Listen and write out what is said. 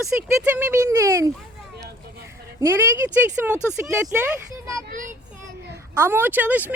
Motosiklete mi bindin? Nereye gideceksin motosikletle? Ama o çalışmıyor.